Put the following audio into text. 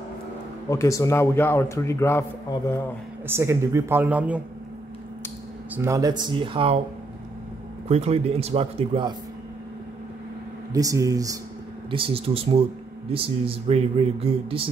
Okay, so now we got our 3D graph of a second degree polynomial. So now let's see how quickly they interact with the graph. This is too smooth. This is really, really good. This